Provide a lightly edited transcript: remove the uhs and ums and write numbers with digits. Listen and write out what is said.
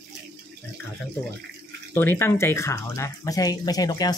ขาวทั้งตัว ตัวนี้ตั้งใจขาวนะไม่ใช่นกแก้ว